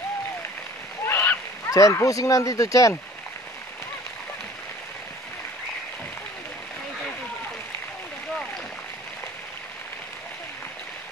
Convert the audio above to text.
Chen, pusing nanti tuh, Chen.